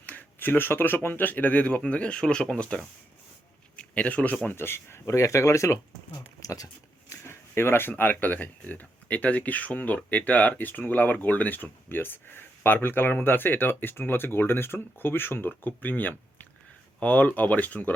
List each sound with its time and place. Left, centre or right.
0.0 s a man's voice: left
4.5 s speech: left
6.4 s a sound: left
7.1 s speech: left